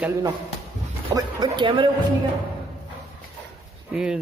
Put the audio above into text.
चल भी ना। अबे कैमरे को कुछ नहीं कर। ये।